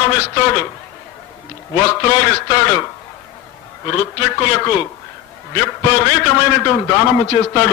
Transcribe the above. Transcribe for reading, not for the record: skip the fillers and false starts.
ఇస్తాడు, వస్త్రాలు ఇస్తాడు, ఋత్విక్కులకు విపరీతమైనటువంటి దానము చేస్తాడు.